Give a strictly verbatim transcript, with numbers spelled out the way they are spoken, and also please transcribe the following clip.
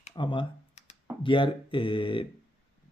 Ama diğer e,